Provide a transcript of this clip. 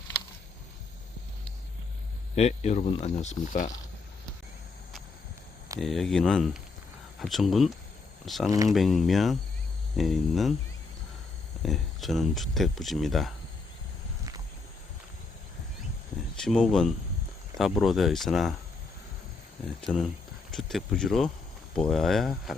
예, 여러분 안녕하십니까. 예, 여기는 합천군 쌍백면에 있는 저는 주택부지입니다. 지목은 답으로 되어 있으나 저는 주택부지로 보아야 할.